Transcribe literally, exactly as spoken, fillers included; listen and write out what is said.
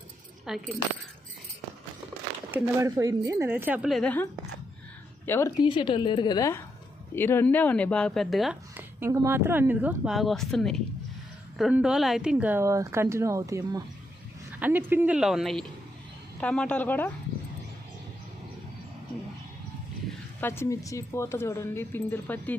అది కింద కింద పడిపోయింది. నేను చెప్పలేదా? ఎవరు తీసేటోళ్ళు లేరు కదా. ఈ రెండే ఉన్నాయి బాగా పెద్దగా, ఇంకా మాత్రం అన్ని ఇదిగో బాగా వస్తున్నాయి. రెండు రోజులు అయితే ఇంకా కంటిన్యూ అవుతాయి అమ్మ. అన్ని పిందెల్లో ఉన్నాయి. టమాటాలు కూడా, పచ్చిమిర్చి పూత చూడండి, పిందెలు పత్తి.